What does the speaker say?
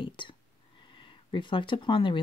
Reflect upon the